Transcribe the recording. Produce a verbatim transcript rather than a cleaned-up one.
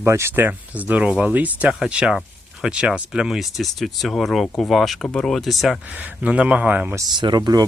Бачите, здорове листя, хоча, хоча з плямистістю цього року важко боротися, ну намагаємось. Роблю.